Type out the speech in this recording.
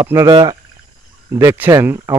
আপনারা দেখছেন।